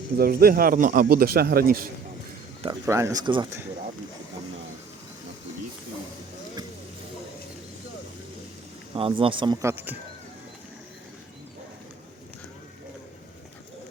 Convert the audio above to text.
Завжди гарно, а буде ще гарніше. Так, правильно сказати. А, знов самокатки.